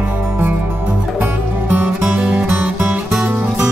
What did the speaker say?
(no speech)